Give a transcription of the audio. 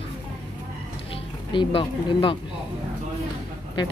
Reebok Reebok.